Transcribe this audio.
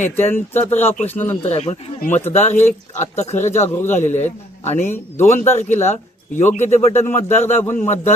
नेत्यांचा तर हा प्रश्न नंतर आहे, पण मतदार हे आता खरं जागरूक झालेले आहेत आणि 2 तारखेला योग्य ते बटन मतदार दाबून मतदार.